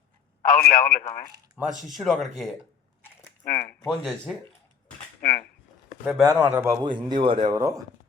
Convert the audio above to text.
అవునులే అవునులే స్వామి. మా శిష్యుడు ఒకడికి ఫోన్ చేసి, అంటే బేరం అంటారు బాబు, హిందీ వాడు ఎవరో.